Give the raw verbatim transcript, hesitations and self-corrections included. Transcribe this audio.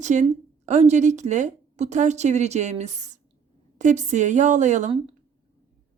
İçin öncelikle bu ters çevireceğimiz tepsiye yağlayalım.